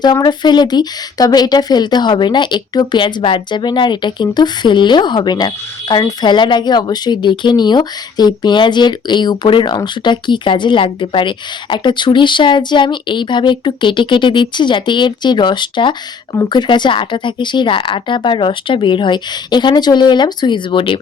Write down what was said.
তো আমরা ফেলে দিই, তবে এটা ফেলতে হবে না, একটুও পেঁয়াজ বাদ যাবে না, আর এটা কিন্তু ফেললেও হবে না, কারণ ফেলার আগে অবশ্যই দেখে নিও যে এই পেঁয়াজের এই উপরের অংশটা কি কাজে লাগতে পারে। একটা ছুরির সাহায্যে আমি এইভাবে একটু কেটে কেটে দিচ্ছি যাতে এর যে রসটা, মুখের কাছে আটা থাকে সেই আটা বা রসটা বের হয়। এখানে চলে এলাম সুইচ বোর্ডে।